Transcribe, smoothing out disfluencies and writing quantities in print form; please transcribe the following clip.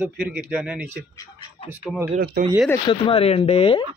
तो फिर गिर जाना है नीचे। इसको मैं उधर रखता हूँ। ये देखो तुम्हारे अंडे।